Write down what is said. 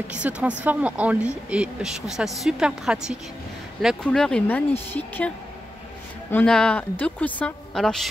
Qui se transforme en lit et je trouve ça super pratique. La couleur est magnifique. On a deux coussins. Alors je